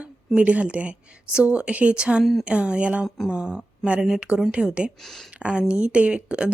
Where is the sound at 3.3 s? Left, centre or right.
Centre.